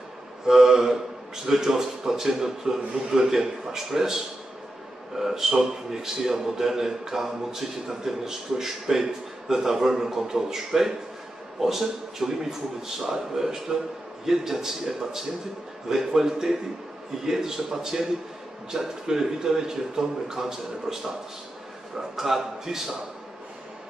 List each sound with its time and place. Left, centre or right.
0.5 s a man's voice: centre